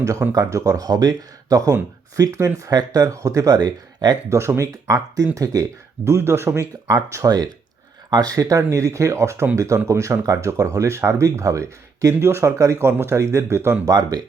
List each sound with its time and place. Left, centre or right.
0.0 s speech: right
2.7 s speech: right
4.3 s speech: right
6.1 s speech: right
7.3 s speech: right
13.8 s speech: right